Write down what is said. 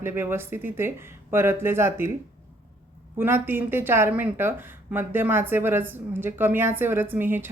आपले व्यवस्थित इथे परतले जातील. पुन्हा 3 ते 4 मिनटं मध्यम आचेवरच, म्हणजे कमी आचेवरच मी हे.